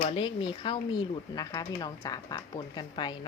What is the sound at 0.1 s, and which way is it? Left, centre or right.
Speech, left.